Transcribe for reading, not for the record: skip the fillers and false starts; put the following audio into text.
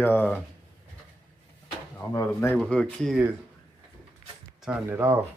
I don't know, the neighborhood kids turned it off.